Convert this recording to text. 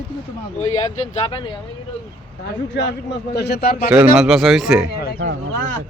ওই একজন যাবে না। সোহেল, মাছ বাছা হয়েছে?